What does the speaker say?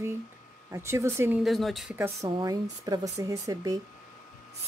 Ativa o sininho das notificações para você receber.